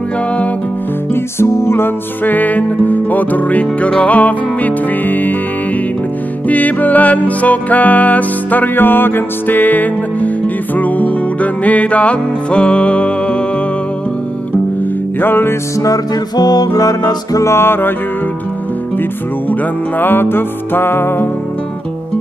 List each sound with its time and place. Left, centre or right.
1.1 s music: left
2.2 s music: left
6.4 s music: left
15.1 s music: left
17.4 s music: left
19.5 s music: left